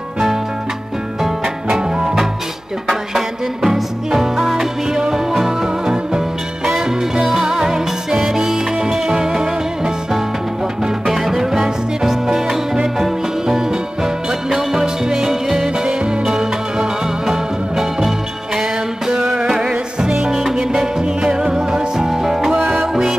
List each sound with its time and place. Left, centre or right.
1.2 s music: centre
11.1 s music: centre
22.6 s music: centre